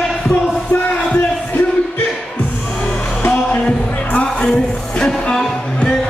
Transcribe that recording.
4, 5, that's him again. R-N-I-N-F-I-N.